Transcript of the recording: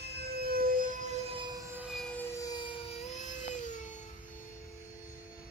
(no speech)